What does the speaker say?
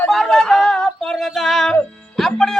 பர்வதா பர்வதா அப்படி.